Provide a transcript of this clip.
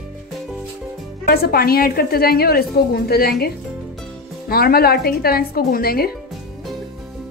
थोड़ा सा पानी ऐड करते जाएंगे और इसको गूंदते जाएंगे। नॉर्मल आटे की तरह इसको गूंदेंगे।